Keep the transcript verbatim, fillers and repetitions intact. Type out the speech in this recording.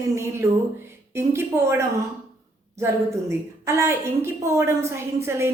నీళ్లు ఇంకిపోవడం జరుగుతుంది. అలా ఇంకిపోవడం సహించలేని.